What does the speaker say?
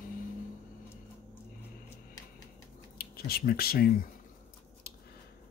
Just mixing.